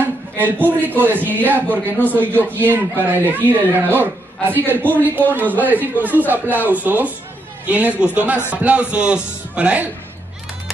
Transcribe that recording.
El público decidirá, porque no soy yo quien para elegir el ganador. Así que el público nos va a decir con sus aplausos quién les gustó más. Aplausos para él.